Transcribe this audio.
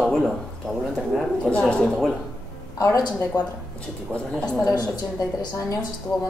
Tu abuelo a entrenar. ¿Cuántos años tiene tu abuelo? Ahora 84. 84 años. Hasta los 83 años estuvo.